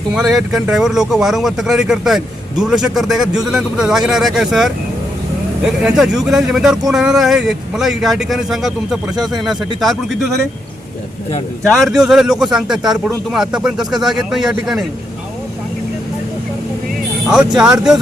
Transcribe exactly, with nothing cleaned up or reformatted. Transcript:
तुम्हाला या ठिकाणी ड्रायव्हर लोक वारंवार तक्रारी करतायत, दुर्लक्ष करताय का? जीव गेल्याने तुमचा जाग येणार आहे काय सर? एक- यांचा जीव गेल्याने जिम्मेदार कोण येणार आहे? एक- मला या ठिकाणी सांगा. तुमचं प्रशासन येण्यासाठी तार पडून किती दिवस झाले? चार दिवस झाले. लोक सांगतायत तार पडून. तुम्हाला आतापर्यंत कसं काय जाग येत नाही या ठिकाणी? अहो, चार दिवस.